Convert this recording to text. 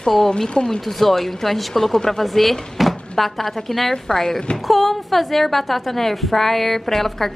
Fome, com muito zóio. Então a gente colocou pra fazer batata aqui na air fryer. Como fazer batata na air fryer pra ela ficar